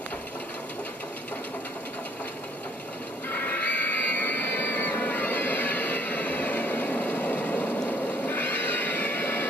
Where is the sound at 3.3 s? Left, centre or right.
Left.